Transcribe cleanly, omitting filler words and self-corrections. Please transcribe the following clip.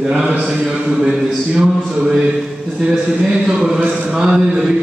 Derrama, Señor, tu bendición sobre este vestimento por nuestra Madre, la Virgen.